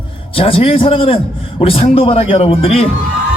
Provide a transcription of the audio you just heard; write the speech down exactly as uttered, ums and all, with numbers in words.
제가 제일 사랑하는 우리 상도바라기 여러분들이.